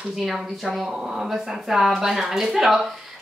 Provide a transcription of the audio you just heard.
Cosina, diciamo, abbastanza banale, però.